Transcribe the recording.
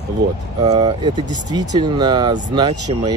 Вот. Это действительно значимо.